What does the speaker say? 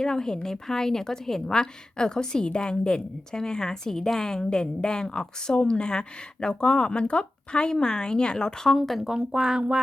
เราเห็นในไพ่เนี่ยก็จะเห็นว่าเขาสีแดงเด่นใช่ไหมคะสีแดงเด่นแดงออกส้มนะคะแล้วก็มันก็ไพ่ไม้เนี่ยเราท่องกันกว้างๆว่า